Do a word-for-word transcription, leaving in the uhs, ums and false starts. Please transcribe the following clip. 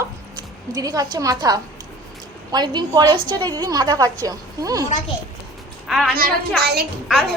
দিদি খাচ্ছে মাথা, অনেকদিন পরে এসছে তাই দিদি মাথা খাচ্ছে। হুম, আর আমি খাচ্ছি আর।